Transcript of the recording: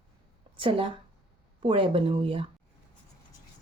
चला पोळ्या बनवूया.